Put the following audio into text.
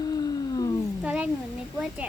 ตอนแรกหนูนึกว่าจะ